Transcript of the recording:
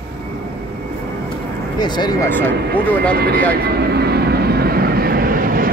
Yes, anyway, so we'll do another video.